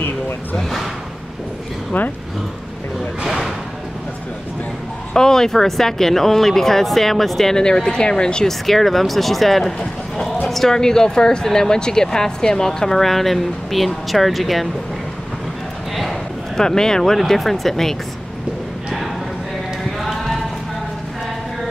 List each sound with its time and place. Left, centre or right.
0.6 s speech: centre
1.9 s speech: left
3.3 s a sound: centre
5.1 s speech: centre
8.5 s speech: centre
16.0 s speech: centre